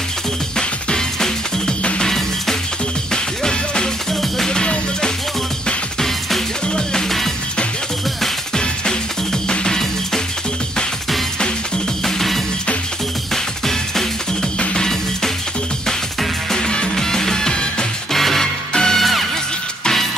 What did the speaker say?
Yes, Helter Skelter, you know the next one. Get ready. Get set.